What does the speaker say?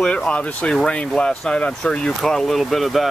It obviously rained last night. I'm sure you caught a little bit of that.